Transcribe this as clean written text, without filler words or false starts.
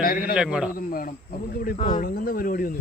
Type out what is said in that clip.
എല്ലാം കൂടെ. നമുക്കിവിടെ ഇപ്പോൾ ഉണങ്ങുന്ന പരിപാടിയൊന്നും.